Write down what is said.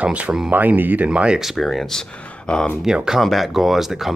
Comes from my need and my experience. You know, combat gauze that comes